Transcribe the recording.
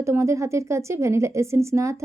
তোমাদের হাতের কাছে ভ্যানিলা এসেন্স না।